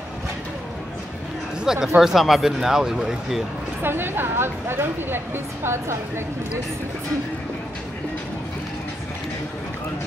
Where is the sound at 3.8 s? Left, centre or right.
Right.